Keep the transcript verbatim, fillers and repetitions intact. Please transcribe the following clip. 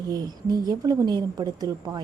நீ எவ்வளவு நேரம் படுத்திருப்பாய்?